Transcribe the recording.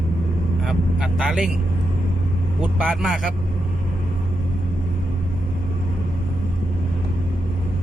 ครับอัตราเร่ง ปูดปาดมากครับ